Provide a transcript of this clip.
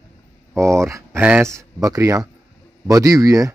और भैंस बकरियां बधी हुई हैं।